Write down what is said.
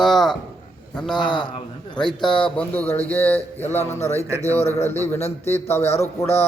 ನನ್ನ ರೈತ ಬಂಧುಗಳಿಗೆ, ಎಲ್ಲ ನನ್ನ ರೈತ ದೇವರುಗಳಲ್ಲಿ ವಿನಂತಿ, ತಾವು ಯಾರೂ ಕೂಡ.